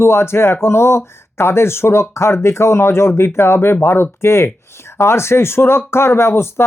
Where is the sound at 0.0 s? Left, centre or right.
Left.